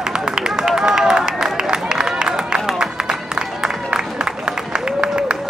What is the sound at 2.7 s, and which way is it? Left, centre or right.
Music, right.